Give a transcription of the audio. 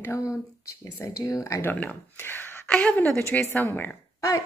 Don't. Yes, I do. I don't know. I have another tray somewhere. But